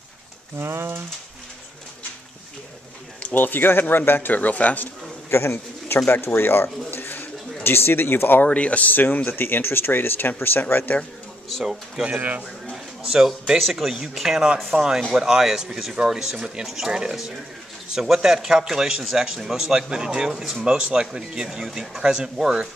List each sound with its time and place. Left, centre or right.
0.6 s speech: right
3.3 s speech: left
4.3 s speech: left
5.3 s pigeon: left
6.0 s speech: left
8.5 s speech: left
8.9 s speech: left
12.2 s a man's voice: right
12.7 s a sound: centre
13.6 s speech: centre
17.9 s speech: centre